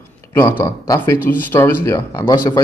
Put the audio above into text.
Pronto, ó, tá feito os stories ali, ó. Agora você faz